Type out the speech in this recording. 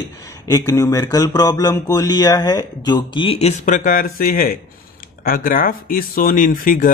एक numerical problem को लिया है जो कि इस प्रकार से है। A graph is shown in figure.